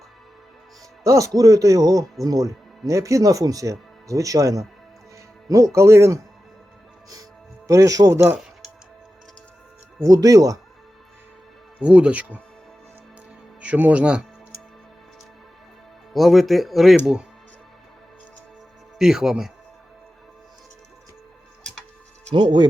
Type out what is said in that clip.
Та скурюєте його в ноль. Необхідна функція, звичайно. Ну, коли він перейшов до вудила, вудочку, що можна ловити рибу піхвами. Ну, ви.